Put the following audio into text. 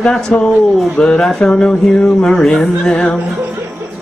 Got told, but I found no humor in them.